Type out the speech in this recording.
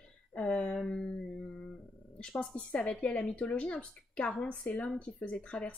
Je pense qu'ici, ça va être lié à la mythologie, hein, puisque Charon, c'est l'homme qui faisait traverser